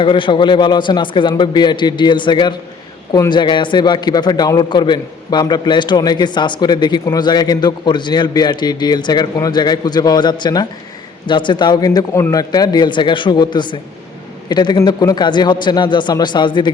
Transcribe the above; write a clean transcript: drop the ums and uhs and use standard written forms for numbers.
করে সকলে ভালো আছেন। আজকে জানবো BRT DL checker কোন জায়গায় আছে বা কীভাবে ডাউনলোড করবেন, বা আমরা প্লে স্টোর অনেকে সার্চ করে দেখি কোনো জায়গায় কিন্তু original BRT DL checker কোনো জায়গায় খুঁজে পাওয়া যাচ্ছে না, যাচ্ছে তাও কিন্তু অন্য একটা DL checker show করতেছে। এটাতে কিন্তু কোনো কাজই হচ্ছে না, জাস্ট আমরা সার্চ দিয়ে।